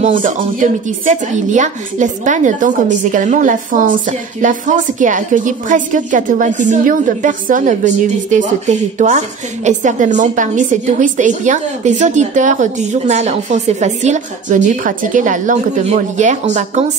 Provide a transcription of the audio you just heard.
Monde en 2017, il y a l'Espagne donc, mais également la France. La France qui a accueilli presque 90 millions de personnes venues visiter ce territoire et certainement parmi ces touristes, eh bien, des auditeurs du journal en français facile venus pratiquer la langue de Molière en vacances.